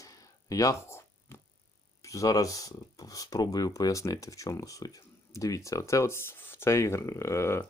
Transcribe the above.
Я зараз спробую пояснити, в чому суть. Дивіться, оце от в цей.